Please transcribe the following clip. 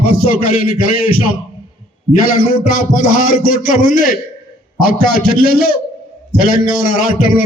Bus సౌకర్యాన్ని కలిగజేసినాం. ఇలా 116 కోట్ల మంది అక్క చెల్లెళ్ళు తెలంగాణ రాష్ట్రంలో.